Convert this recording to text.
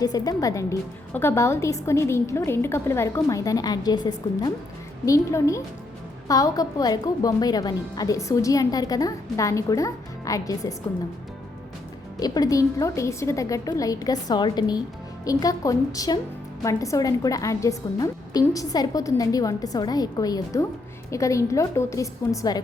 చేసేద్దాం పదండి. ఒక బౌల్ తీసుకొని దీంట్లో 2 కప్పుల వరకు మైదాని యాడ్ చేసేసుకుందాం. దీంట్లోని పావు కప్పు వరకు బొంబాయి రవ్వని, అదే సూజీ అంటారు కదా, దాన్ని కూడా యాడ్ చేసేసుకుందాం. ఇప్పుడు దీంట్లో టేస్ట్కి తగ్గట్టు లైట్గా సాల్ట్ని, ఇంకా కొంచెం వంట సోడాని కూడా యాడ్ చేసుకుందాం. పించ్ సరిపోతుందండి, వంట సోడా ఎక్కువ వేయొద్దు. ఇక దీంట్లో 2-3 స్పూన్స్ వరకు.